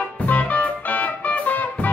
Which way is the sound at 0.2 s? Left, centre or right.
Left.